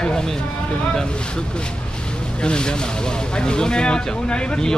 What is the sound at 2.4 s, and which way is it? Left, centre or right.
Speech, left.